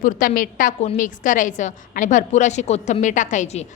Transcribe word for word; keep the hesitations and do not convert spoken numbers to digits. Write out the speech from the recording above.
पुरता मीठ टाकून मिक्स करायचं आणि भरपूर अशी कोथिंबीर टाकायची.